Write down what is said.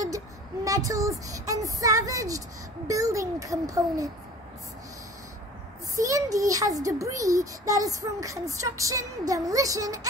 Metals, and salvaged building components. C&D has debris that is from construction, demolition,